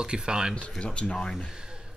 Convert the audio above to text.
Lucky find. He's up to 9.